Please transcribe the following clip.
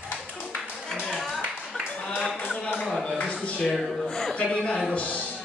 Ano lang, ano, just to share, kanina I was